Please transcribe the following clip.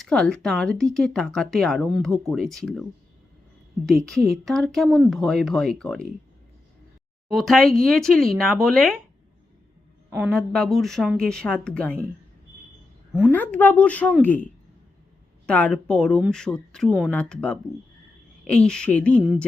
আজকাল তার দিকে তাকাতে আরম্ভ করেছিল। দেখে তার কেমন ভয় ভয় করে। কোথায় গিয়েছিলি না বলে? অনাথবাবুর সঙ্গে সাতগাঁয়ে। অনাথবাবুর সঙ্গে? তার পরম শত্রু অনাথবাবু। এই সেদিন।